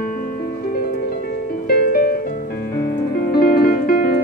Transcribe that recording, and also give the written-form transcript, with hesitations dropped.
(no speech)